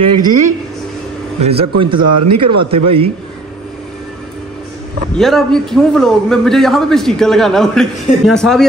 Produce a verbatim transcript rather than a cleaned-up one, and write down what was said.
शेख जी, रिज़्क को इंतजार नहीं करवाते भाई। यार आप ये क्यों व्लॉग में मुझे यहाँ पे भी स्टिकर लगाना पड़ेगा। यहाँ साहब।